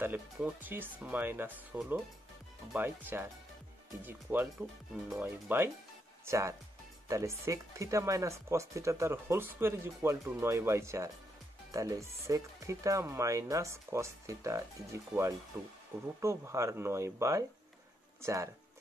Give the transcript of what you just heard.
তাহলে 25 minus 16 by 4 is equal to 9 by 4। তাহলে sec theta minus cos theta তার whole square is equal to 9 by 4। তাহলে sec theta minus cos theta is equal to root over 9 by 4।